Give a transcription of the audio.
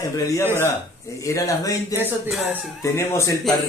En realidad, pará, era las 20. Eso te iba a decir. Tenemos el partido.